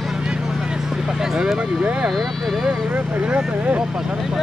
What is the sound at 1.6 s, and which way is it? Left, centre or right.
Speech, right.